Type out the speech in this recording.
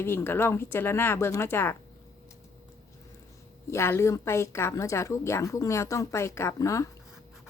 วิ่งก็ลองพิจารณาเบิ่งเนาะจ้ะ อย่าลืมไปกลับเนาะจ้ะทุกอย่างทุกแนวต้องไปกลับเนาะ